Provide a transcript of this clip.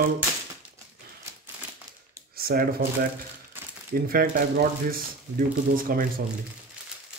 Sad for that. In fact, I brought this due to those comments only.